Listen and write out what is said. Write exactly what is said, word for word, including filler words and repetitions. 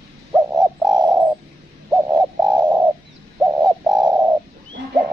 (no speech)